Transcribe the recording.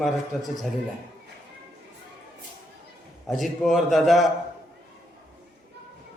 महाराष्ट्राचं झालेलं आहे. अजित पवार दादा.